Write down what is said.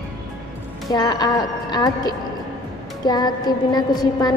क्या आग के बिना कुछ भी पानी?